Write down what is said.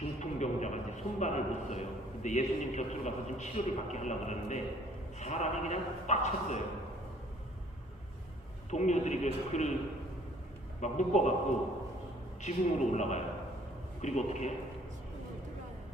중풍병자가 이제 손발을 못 써요. 근데 예수님 곁으로 가서 좀 치료를 받게 하려고 그러는데 사람이 그냥 꽉 찼어요. 동료들이 그래서 그를 막 묶어갖고 지붕으로 올라가요. 그리고 어떻게 해요?